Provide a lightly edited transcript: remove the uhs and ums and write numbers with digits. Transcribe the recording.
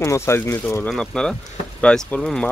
কোনো সাইজ নিতে পারবেন আপনারা। প্রাইস পড়বে।